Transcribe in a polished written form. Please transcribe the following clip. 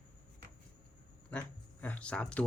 นะ อ่ะสามตัว